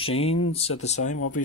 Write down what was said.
Machines are the same, obviously.